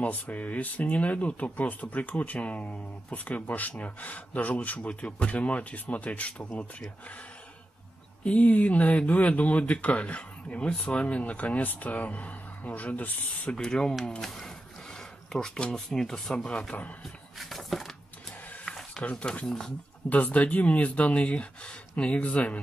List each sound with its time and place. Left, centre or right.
0.0 s speech: left
8.2 s speech: left
13.5 s speech: centre
17.4 s a sound: centre
19.4 s speech: centre
20.1 s speech: left